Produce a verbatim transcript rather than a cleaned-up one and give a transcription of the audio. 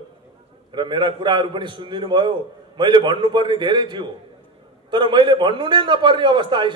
र मेरा कुराहरू पनि सुनिदिनु भयो। मैले भन्नुपर्ने धेरै थियो, तर मैले भन्नु नै नपर्ने अवस्था आइसक्यो।